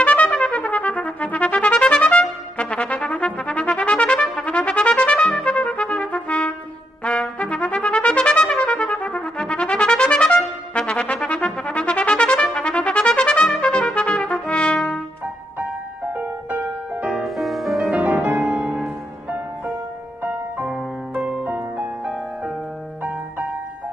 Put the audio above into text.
(no speech)